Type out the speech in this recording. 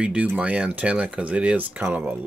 Redo my antenna because it is kind of a